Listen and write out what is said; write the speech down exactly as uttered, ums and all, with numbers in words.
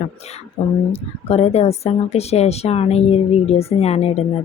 അപ്പം കുറേ ദിവസങ്ങൾക്ക് ശേഷമാണ് ഈ ഒരു വീഡിയോസ് ഞാൻ ഇടുന്നത്.